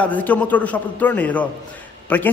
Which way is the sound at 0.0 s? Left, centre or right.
Centre.